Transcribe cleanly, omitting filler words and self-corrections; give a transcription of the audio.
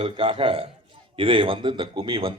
இதை வந்து இந்த கும்மி வந்து.